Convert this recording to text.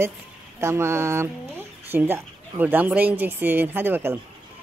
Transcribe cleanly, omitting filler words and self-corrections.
Evet. Tamam. Şimdi buradan buraya ineceksin. Hadi bakalım.